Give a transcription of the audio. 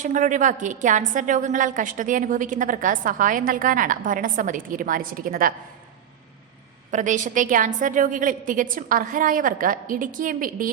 ഒഴിവാക്കി ക്യാൻസർ രോഗങ്ങളാൽ കഷ്ടതയനുഭവിക്കുന്നവർക്ക് സഹായം നൽകാനാണ് ഭരണസമിതി തീരുമാനിച്ചിരിക്കുന്നത്. പ്രദേശത്തെ ക്യാൻസർ രോഗികളിൽ തികച്ചും അർഹരായവർക്ക് ഇടുക്കി MP.